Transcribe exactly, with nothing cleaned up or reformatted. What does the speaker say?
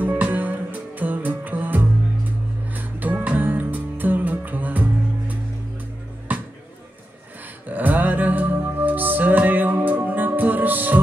Donar-te la clau, donar-te la clau. Ara seré una persona.